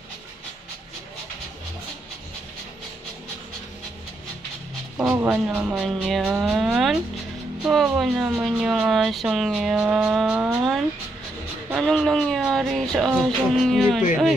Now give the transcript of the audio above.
Kawawa naman yan. Kawawa naman yung asong yan. Anong nangyari sa asong yan? Ay!